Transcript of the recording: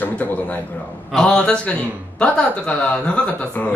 か見たことないから。ああ、確かに。バターとか長かったっすもんね。